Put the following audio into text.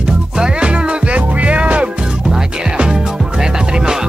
Saya lulus SPM. Tak kira. Saya tak terima awak.